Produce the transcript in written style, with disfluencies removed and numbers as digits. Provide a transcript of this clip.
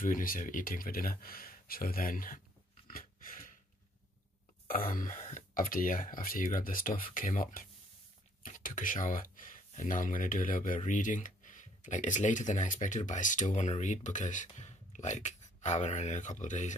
Food instead of eating for dinner. So then, after you grabbed the stuff, came up, took a shower, and now I'm going to do a little bit of reading. Like, it's later than I expected, but I still want to read because, like, I haven't read in a couple of days.